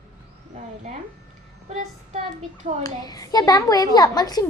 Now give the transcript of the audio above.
Böyle. Burası da bir tuvalet. Ya ben bu evi yapmak için